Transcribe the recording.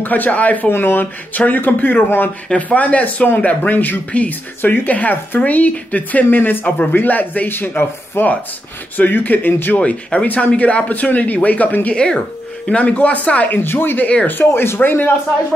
Cut your iPhone on, turn your computer on, and find that song that brings you peace so you can have 3 to 10 minutes of a relaxation of thoughts so you can enjoy. Every time you get an opportunity, wake up and get air. You know what I mean? Go outside, enjoy the air. So it's raining outside.